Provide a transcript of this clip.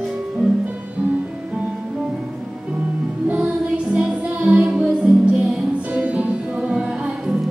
Mother says I was a dancer before I could.